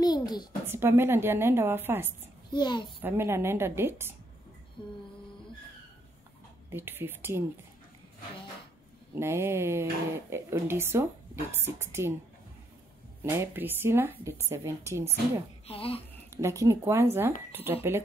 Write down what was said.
Mingi. Si Pamela ndiye anaenda wa first? Yes. Pamela anaenda date 15th. Na yeye Ondiso date 16. Na yeye Priscilla date 17, si ndio? Eh. Lakini kwanza tutapeleka.